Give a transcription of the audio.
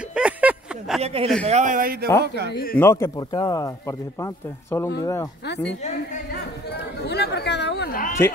Sentía que si le pegaba iba a ir de boca. No, que por cada participante, solo un video. Ah, sí. Uno por cada uno. Sí.